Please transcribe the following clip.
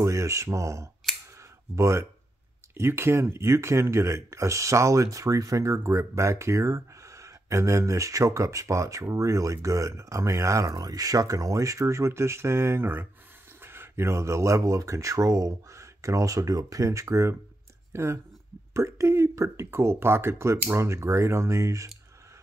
Is small, but you can get a solid three-finger grip back here, and then this choke up spot's really good. I mean, I don't know, you shucking oysters with this thing, or, you know, the level of control. You can also do a pinch grip. Yeah, pretty cool. Pocket clip runs great on these.